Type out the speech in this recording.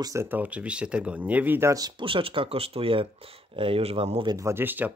Puszce to oczywiście tego nie widać. Puszeczka kosztuje, już Wam mówię, 20.